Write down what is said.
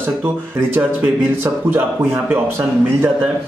सकते हो, रिचार्ज पे बिल सब कुछ आपको यहाँ पे ऑप्शन मिल जाता है।